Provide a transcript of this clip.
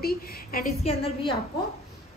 And इसके अंदर भी आपको।